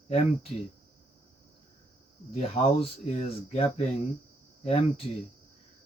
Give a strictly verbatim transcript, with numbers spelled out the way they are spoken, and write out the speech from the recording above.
Empty. The house is gaping empty.